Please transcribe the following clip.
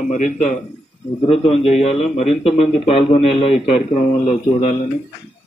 మరింత ఉధృతం చేయాలా, మరింత మంది పాల్గొనేలా ఈ కార్యక్రమంలో చూడాలని.